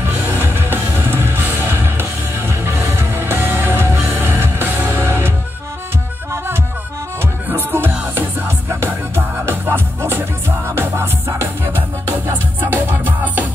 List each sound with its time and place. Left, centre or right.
0.0 s music: right
6.3 s music: right
12.3 s music: right